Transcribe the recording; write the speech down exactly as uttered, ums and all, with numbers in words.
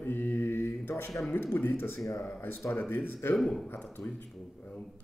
E então acho que é muito bonita assim a, a história deles. Amo Ratatouille, tipo, é um